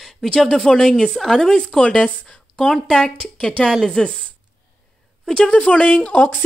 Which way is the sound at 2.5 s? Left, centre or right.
Centre.